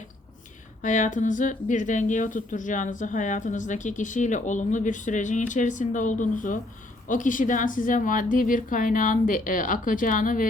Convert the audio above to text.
Hayatınızı bir dengeye oturtacağınızı, hayatınızdaki kişiyle olumlu bir sürecin içerisinde olduğunuzu, o kişiden size maddi bir kaynağın akacağını ve